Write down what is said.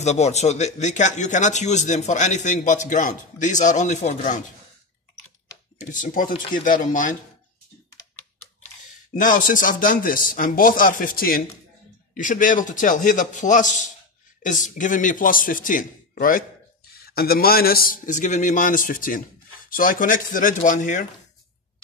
The board. So you cannot use them for anything but ground. These are only for ground. It's important to keep that in mind. Now, since I've done this, and both are 15, you should be able to tell here the plus is giving me plus 15, right? And the minus is giving me minus 15. So I connect the red one here.